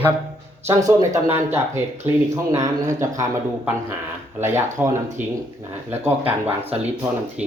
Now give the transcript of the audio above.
ครับช่างส้วมในตำนานจากเพจคลินิกห้องน้ำนะฮะจะพามาดูปัญหาระยะท่อน้ำทิ้งนะฮะแล้วก็การวางสลิปท่อน้ำทิ้ง